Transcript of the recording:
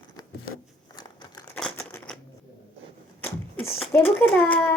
İşte bu kadar.